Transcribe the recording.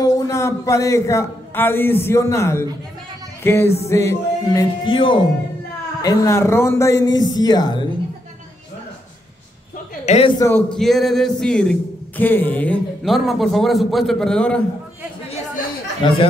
Una pareja adicional que se metió en la ronda inicial. Eso quiere decir que... Norma, por favor, a su puesto de perdedora. Gracias.